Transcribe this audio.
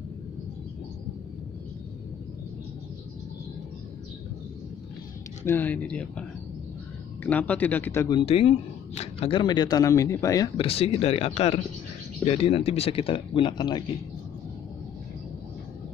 Nah, ini dia Pak. Kenapa tidak kita gunting? Agar media tanam ini Pak ya bersih dari akar. Jadi nanti bisa kita gunakan lagi.